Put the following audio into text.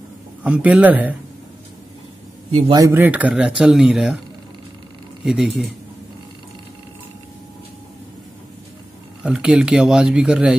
Impeller है ये vibrate कर रहा है, चल नहीं रहा। ये देखिए हल्की हल्की आवाज भी कर रहा है।